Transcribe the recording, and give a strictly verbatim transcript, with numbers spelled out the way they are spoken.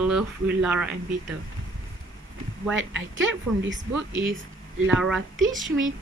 Love with Lara and Peter. What I get from this book is Lara teach me.